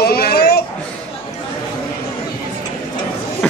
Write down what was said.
The better.